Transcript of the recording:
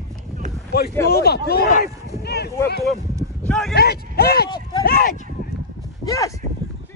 Boys, go over, go over. Go on, go on. Edge, edge, edge! Yes!